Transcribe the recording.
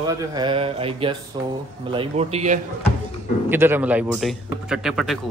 जो है I guess so मलाई बोटी है। किधर है मलाई बोटी? चट्टे पट्टे।